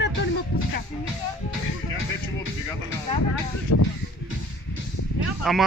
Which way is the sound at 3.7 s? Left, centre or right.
Left.